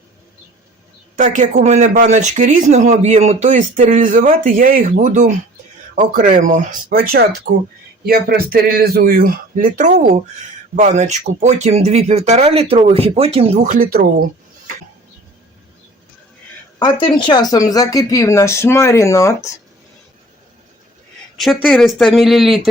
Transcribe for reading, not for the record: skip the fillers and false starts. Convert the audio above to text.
Так як у мене баночки різного об'єму, то і стерилізувати я їх буду окремо. Спочатку я простерилізую літрову баночку, потім дві 1,5-літрових і потім двохлітрову. А тим часом закипів наш маринад. 400 мл.